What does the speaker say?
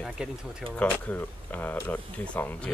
Get into hotel ก็คือรถที่สองที่